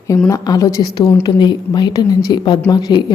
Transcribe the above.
యమున ఆలోచిస్తూ ఉంటుంది. బయట నుంచి పద్మాక్షి.